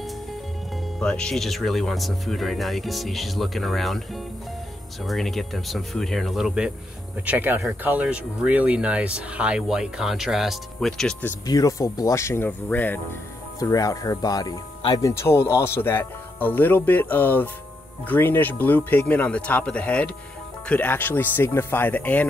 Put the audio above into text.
But she just really wants some food right now. You can see she's looking around. So we're gonna get them some food here in a little bit. But check out her colors, really nice high white contrast with just this beautiful blushing of red throughout her body. I've been told also that a little bit of greenish blue pigment on the top of the head could actually signify the